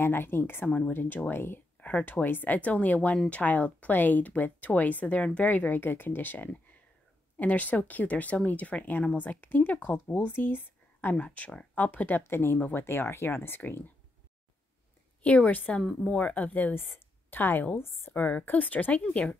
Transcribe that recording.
And I think someone would enjoy her toys. It's only a one child played with toys, so they're in very, very good condition. And they're so cute. There's so many different animals. I think they're called Woolzies. I'm not sure. I'll put up the name of what they are here on the screen. Here were some more of those tiles or coasters. I think they're